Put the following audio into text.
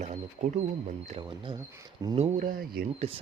ನಾನು ಕೊಡುವ ಮಂತ್ರವನ್ನು 108.